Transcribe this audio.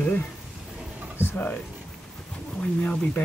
So we'll now be back.